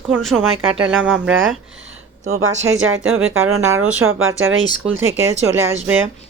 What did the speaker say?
সময় কাটালাম আমরা। তো বাসায় যাইতে হবে, কারণ আরও সব বাচ্চারা স্কুল থেকে চলে আসবে।